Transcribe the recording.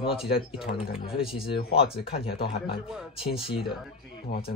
都挤在一团的感觉，所以其实画质看起来都还蛮清晰的。哇，整。